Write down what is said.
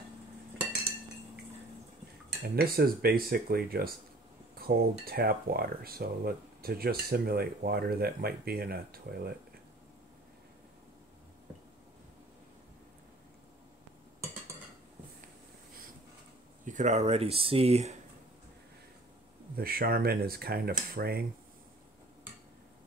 And this is basically just cold tap water, so to just simulate water that might be in a toilet. You could already see the Charmin is kind of fraying.